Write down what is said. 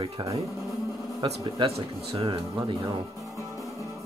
Okay. That's a concern. Bloody hell.